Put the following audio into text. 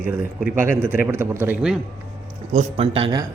குறிப்பாக இந்த திரைப்படத்தை பொறுத்த வரைக்குமே போஸ்ட் பண்ணிட்டாங்க.